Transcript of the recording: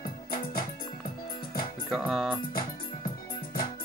We've got our